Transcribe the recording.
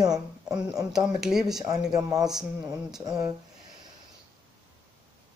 Und damit lebe ich einigermaßen. Und